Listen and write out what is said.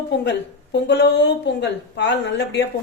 பொங்கல், பொங்கலோ பொங்கல். பால் நல்லபடியாக.